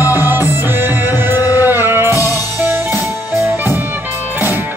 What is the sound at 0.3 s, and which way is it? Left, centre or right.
Music, right.